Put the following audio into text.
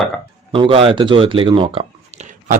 നമുക്ക് ആദ്യത്തെ ചോദ്യത്തിലേക്ക് നോക്കാം.